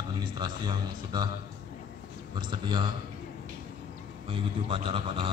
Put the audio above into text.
Administrasi yang sudah bersedia mengikuti upacara pada